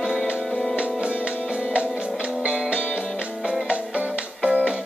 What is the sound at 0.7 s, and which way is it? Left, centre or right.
Music, right.